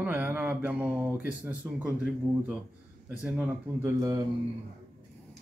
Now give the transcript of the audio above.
Noi non abbiamo chiesto nessun contributo, se non appunto il